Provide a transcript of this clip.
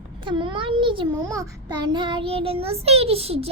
Tamam anneciğim ama ben her yere nasıl erişeceğim?